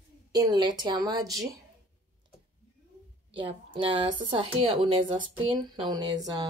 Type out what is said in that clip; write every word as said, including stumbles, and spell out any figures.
Inlet ya maji. Yep. Na sasa here unaweza spin na unaweza.